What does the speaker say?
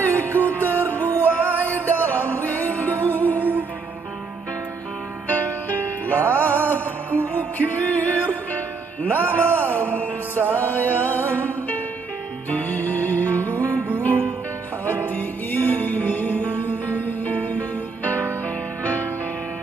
Ku terbuai dalam rindu, lah ku ukir namamu sayang di lubuk hati ini.